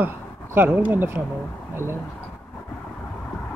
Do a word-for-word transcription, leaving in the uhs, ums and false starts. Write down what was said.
Skärholmen där framme, eller?